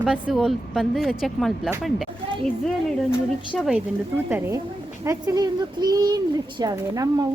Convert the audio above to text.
Bus ಓಲ್ ಬಂದು check ಮಲ್ಪಲ ಪಂಡೆ. Israel ಒಂಜಿ rickshaw ಬೈದುಂಡು ತೂತಾರೆ. Actually ಒಂದು ಕ್ಲೀನ್ ರಿಕ್ಷಾವೇ ನಮ್ಮ.